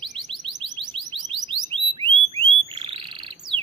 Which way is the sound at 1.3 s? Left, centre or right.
Right.